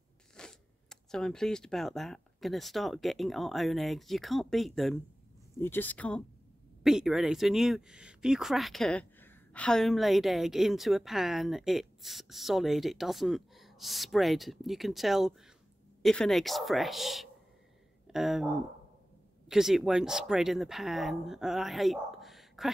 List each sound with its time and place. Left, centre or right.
0.4 s speech: centre